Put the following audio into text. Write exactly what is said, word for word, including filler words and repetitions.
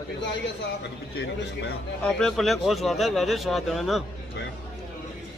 अपने पल्ले बहुत स्वाद है, वैसे स्वाद देना ना।